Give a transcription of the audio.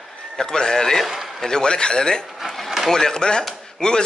يقبلها هذا اللي هو الكحل، هذا هو اللي يقبلها.